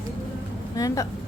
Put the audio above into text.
വേണ്ട.